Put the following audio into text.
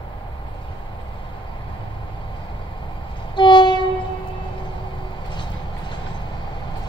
(no speech)